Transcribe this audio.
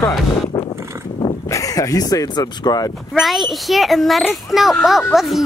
He said subscribe. Right here, and let us know what was